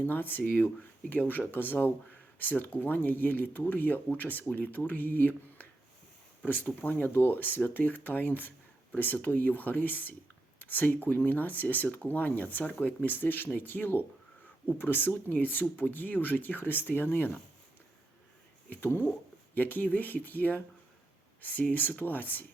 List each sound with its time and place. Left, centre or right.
0.0 s speech: left
7.1 s speech: left
18.7 s speech: left